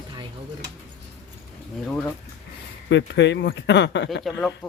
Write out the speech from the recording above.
ถ่ายเขาก็ได้ ไม่รู้หรอก เปิดเผยหมด เดี๋ยวจะบล็อก